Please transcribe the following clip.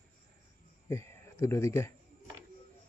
Oke, 1, 2, 3.